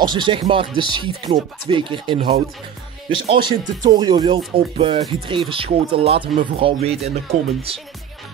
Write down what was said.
Als je zeg maar de schietknop twee keer inhoudt. Dus als je een tutorial wilt op gedreven schoten, laat het me vooral weten in de comments.